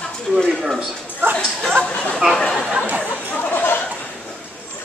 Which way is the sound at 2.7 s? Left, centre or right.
Right.